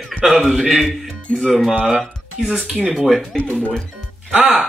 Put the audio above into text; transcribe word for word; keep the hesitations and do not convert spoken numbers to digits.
Kao da živi iz ormara. He's a skinny boy, little boy. A!